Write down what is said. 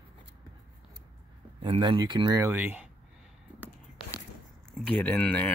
And then you can really get in there.